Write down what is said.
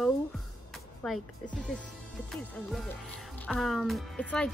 Like, this is just the cutest. I love it. It's like